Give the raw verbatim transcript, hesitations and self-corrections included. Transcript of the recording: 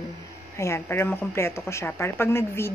Ayan, para makumpleto ko siya. Para pag nag-video